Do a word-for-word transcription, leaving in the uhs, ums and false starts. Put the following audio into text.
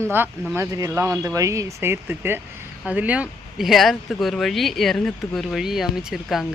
தான் இந்த மாதிரி எல்லாம் வந்து வழி செய்கிறதுக்கு. அதுலேயும் ஏறத்துக்கு ஒரு வழி, இறங்குறதுக்கு ஒரு வழி அமைச்சிருக்காங்க.